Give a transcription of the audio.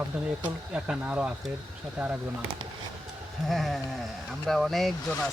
আপনার এখন একা না, আরো আছে, এর সাথে আর একজন আছে। হ্যাঁ, আমরা অনেকজন।